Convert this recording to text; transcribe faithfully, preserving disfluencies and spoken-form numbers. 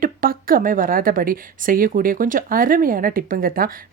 பக்கமே வராதபடி செய்யக்கூடிய கொஞ்சம் அருமையான டிப்புங்க தான்.